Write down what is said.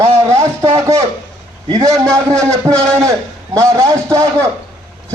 మా రాజ్ ఠాకూర్ ఇదే మాదిరిగా చెప్పినారని మా రాజ్ ఠాకూర్.